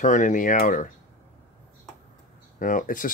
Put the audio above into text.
Turning the outer. Now, it's the